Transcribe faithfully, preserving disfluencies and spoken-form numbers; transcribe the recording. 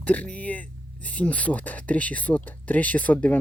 три тисячі сімсот, три тисячі шістсот, три тисячі шістсот дев'яносто.